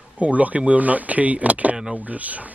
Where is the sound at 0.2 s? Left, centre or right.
Right.